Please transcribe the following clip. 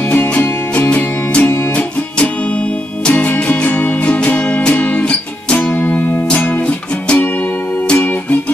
(no speech)